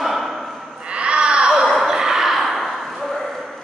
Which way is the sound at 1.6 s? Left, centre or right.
Centre.